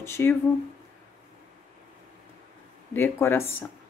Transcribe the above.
Decoração.